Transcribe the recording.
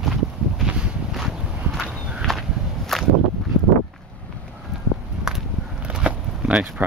Nice.